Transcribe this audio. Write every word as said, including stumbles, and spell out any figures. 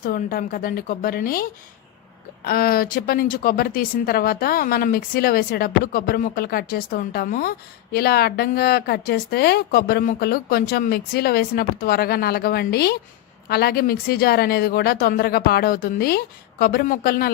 ఉంటాం కదండి కొబ్బరిని. చిప్ప నుంచి కొబ్బరి తీసిన తర్వాత మనం మిక్సీలో వేసేటప్పుడు కొబ్బరి ముక్కలు కట్ చేస్తూ ఉంటాము. ఇలా అడ్డంగా కట్ చేస్తే కొబ్బరి ముక్కలు కొంచెం మిక్సీలో వేసినప్పుడు త్వరగా నలగవండి. అలాగే మిక్సీ జార్ అనేది కూడా తొందరగా పాడవుతుంది. కొబ్బరి ముక్కలను.